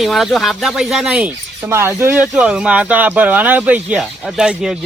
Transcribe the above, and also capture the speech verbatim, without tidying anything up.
મારા જો હાફના પૈસા નહીં. તો મારે જોઈએ તો હવે મારે તો આ ભરવાના પૈસા અત્યારે ઘેર.